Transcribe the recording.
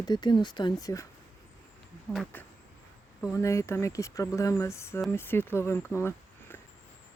Дитину з танців. От. Бо у неї там якісь проблеми з світло вимкнули.